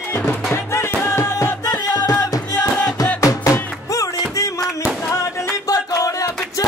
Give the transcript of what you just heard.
इद्धर आला, उद्धर आला, बिच आले ते पिच्छे। बुढ़ी दी मामी लाडली पकौड़ियां पिच्छे।